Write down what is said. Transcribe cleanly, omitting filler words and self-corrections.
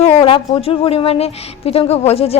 ওরা প্রচুর পরিমাণে প্রীতমকে বলছে যে।